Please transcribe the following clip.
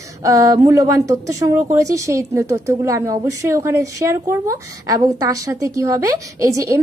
মূল্যবান তথ্য সংগ্রহ করেছি, সেই তথ্যগুলো আমি অবশ্যই ওখানে শেয়ার করব। এবং তার সাথে কি হবে, এই যে।